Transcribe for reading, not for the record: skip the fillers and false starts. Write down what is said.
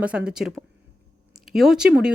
சந்திச்சிருப்போம். யோசிச்சு முடிவு.